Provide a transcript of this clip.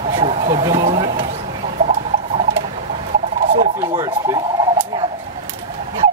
Sure, plugged in all right? Say a few words, Pete. Yeah.